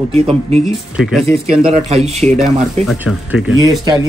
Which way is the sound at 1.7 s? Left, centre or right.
Right.